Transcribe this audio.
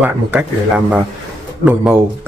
Bạn một cách để làm đổi màu.